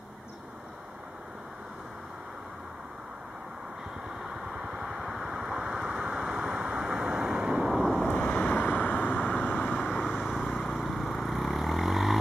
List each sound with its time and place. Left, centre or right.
4.2 s vehicle: centre
7.5 s vehicle: centre
8.3 s vehicle: left
10.0 s vehicle: centre